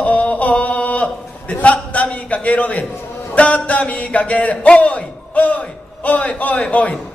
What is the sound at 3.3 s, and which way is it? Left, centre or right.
Speech, left.